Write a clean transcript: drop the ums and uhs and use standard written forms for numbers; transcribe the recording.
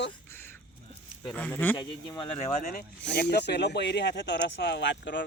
પેલાને રિચાર્જ જ નહીં મળે, રહેવા દે ને. એક તો પેલો બૈરી હાથે તરસ વાત કરવા.